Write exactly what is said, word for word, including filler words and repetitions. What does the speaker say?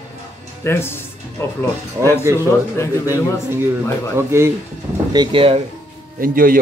Thanks of lot. Thanks a lot. Okay, sure. Okay, Thank you very much. Thank you very much. Bye bye. Okay, take care. Enjoy your.